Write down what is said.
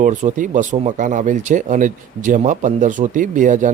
150થી 200 મકાન આવેલ છે અને જેમાં 1500થી 2000.